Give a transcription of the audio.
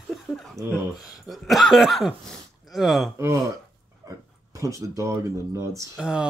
Oh. Oh. I punched the dog in the nuts.